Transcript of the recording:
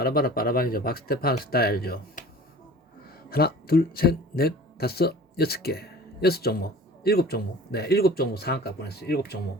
바라바라 빠라방이죠. 박스테판 스타일죠. 하나, 둘, 셋, 넷, 다섯, 여섯 개, 여섯 종목, 일곱 종목. 네, 일곱 종목 상한가 보냈어요. 일곱 종목.